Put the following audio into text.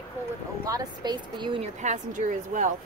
With a lot of space for you and your passenger as well.